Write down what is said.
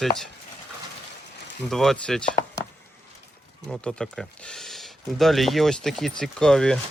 20, ну то таке. Далі є ось такі цікаві.